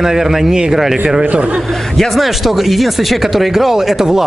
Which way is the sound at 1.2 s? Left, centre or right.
Right.